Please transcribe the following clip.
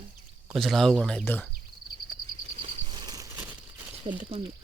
కొంచెం లావుగా ఉన్నాయి ఇద్దు. పెద్ద పండు.